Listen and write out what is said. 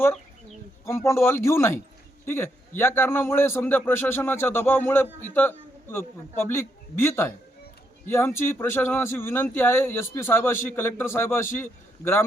Compound wall घेऊ नाही. ठीक आहे. या कारणामुळे समजा प्रशासनाच्या दबावामुळे इथं पब्लिक भीत आहे. ही आमची प्रशासनाची विनंती आहे, SP साहेबाशी, कलेक्टर साहेबाशी, ग्रामीण.